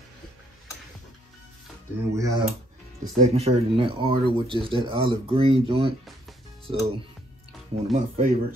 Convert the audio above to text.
Then we have the second shirt in that order, which is that olive green joint. So one of my favorites.